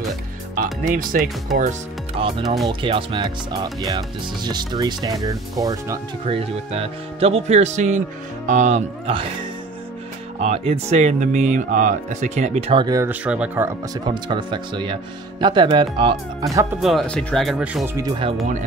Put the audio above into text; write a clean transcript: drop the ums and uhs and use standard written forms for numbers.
It. Namesake, of course, the normal Chaos Max. Yeah, this is just 3 standard, of course, nothing too crazy with that. Double piercing, insane the meme. I say can't be targeted or destroyed by card, I say opponent's card effect. So yeah, not that bad. On top of the I say Dragon Rituals, we do have one.